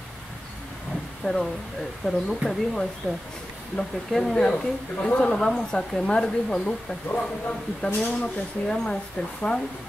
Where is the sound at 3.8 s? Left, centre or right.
Centre.